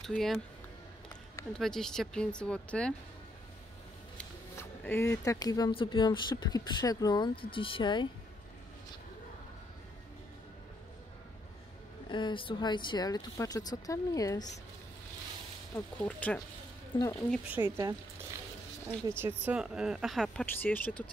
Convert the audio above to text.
Kosztuje 25 zł. Taki wam zrobiłam szybki przegląd dzisiaj. Słuchajcie, ale tu patrzę, co tam jest. O kurczę, no nie przejdę. Wiecie co? Aha, patrzcie, jeszcze tutaj.